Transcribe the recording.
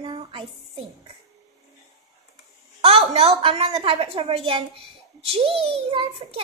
Now, I think. Oh, nope, I'm not on the pirate server again. Jeez, I forget.